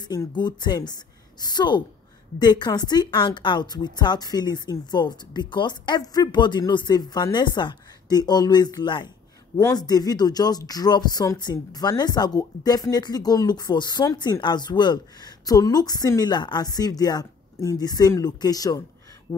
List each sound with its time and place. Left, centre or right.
0.0 s speech: centre